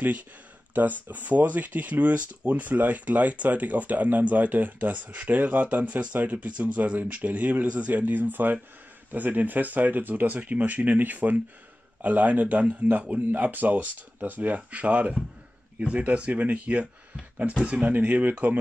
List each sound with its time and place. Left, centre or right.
0.7 s speech: right
17.9 s speech: right